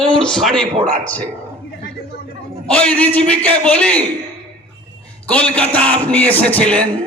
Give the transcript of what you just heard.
শাড়ি পড়াচ্ছে। ওই রিজভিকে বলি, কলকাতা আপনি এসেছিলেন।